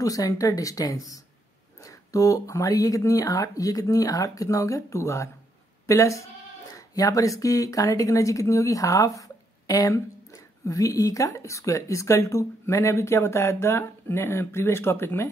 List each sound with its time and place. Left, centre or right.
0.0 s speech: left